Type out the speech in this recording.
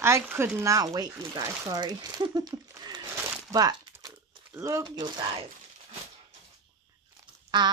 I could not wait, you guys. Sorry. But look, you guys.